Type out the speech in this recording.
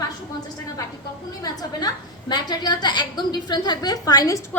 550 টাকা বাটিক কখনোই ম্যাচ হবে না। ম্যাটেরিয়ালটা একদম ডিফারেন্ট থাকবে, ফাইনেস্ট।